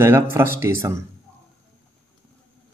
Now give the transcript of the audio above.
जाएगा फ्रस्ट्रेशन।